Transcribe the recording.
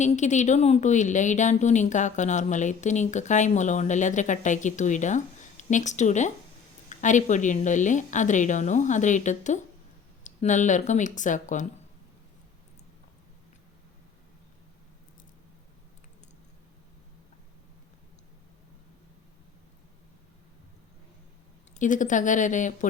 ನಿಂಕಿದು ಇಡೋನು ಉಂಟು ಇಲ್ಲ ಇಡಾಂಟು ನಿಂಗೆ ಹಾಕ ನಾರ್ಮಲ್ ಇತ್ತು. ನಿಂಗೆ ಕಾಯಿ ಮೂಲ ಉಂಡಲ್ಲಿ ಅದ್ರ ಕಟ್ಟಾಕಿತ್ತು ಇಡ. ನೆಕ್ಸ್ಟ್ ಉಡ ಅರಿಪೊಡಿ ಉಂಡಲ್ಲಿ ಅದ್ರ ಇಡೋನು. ಅದ್ರ ಇಟ್ಟತ್ತು ನಲ್ಲರ್ಕ ಮಿಕ್ಸ್ ಹಾಕೋನು. ಇದಕ್ಕೆ ತಗರರೆ ಪೊಡಿ.